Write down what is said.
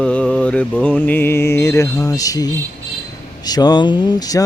বনের হাসি সংসার।